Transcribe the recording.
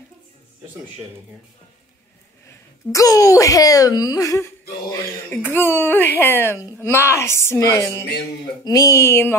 There's some shit in here. Go him! Go him! Mas mim. Me.